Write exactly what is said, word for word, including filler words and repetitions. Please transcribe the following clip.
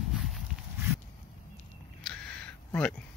Right.